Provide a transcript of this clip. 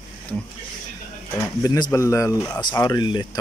تمام. بالنسبة للأسعار.